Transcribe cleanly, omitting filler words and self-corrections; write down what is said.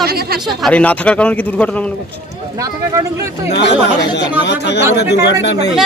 আর এই না থাকার কারণে কি দুর্ঘটনা মনে করছে? না থাকার কারণে দুর্ঘটনা নেই।